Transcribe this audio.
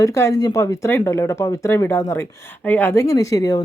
ഒരു കാര്യം ചെയ്യും, പവിത്ര ഉണ്ടല്ലോ ഇവിടെ, പവിത്ര വിടാന്ന് പറയും. അതെങ്ങനെ ശരിയാവും?